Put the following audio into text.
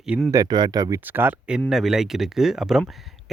இந்த Toyota Vitz car என்ன விலைக்கு இருக்குது, அப்புறம்